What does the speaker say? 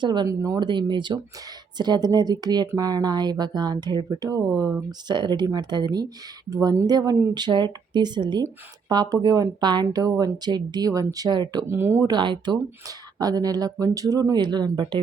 ಒಂದು ನೋಡಿದೆ ಇಮೇಜು, ಸರಿ ಅದನ್ನೇ ರೀಕ್ರಿಯೇಟ್ ಮಾಡೋಣ ಇವಾಗ ಅಂತ ಹೇಳಿಬಿಟ್ಟು ರೆಡಿ ಮಾಡ್ತಾಯಿದ್ದೀನಿ. ಒಂದೇ ಒಂದು ಶರ್ಟ್ ಪೀಸಲ್ಲಿ ಪಾಪುಗೆ ಒಂದು ಪ್ಯಾಂಟು, ಒಂದು ಚಡ್ಡಿ, ಒಂದು ಶರ್ಟು, ಮೂರು ಆಯಿತು. ಅದನ್ನೆಲ್ಲ ಒಂಚೂರು ಎಲ್ಲೂ ನನ್ನ ಬಟ್ಟೆ.